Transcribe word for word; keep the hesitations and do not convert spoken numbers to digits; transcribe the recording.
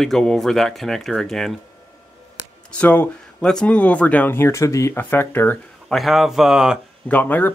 Go over that connector again. So let's move over down here to the effector. I have uh, got my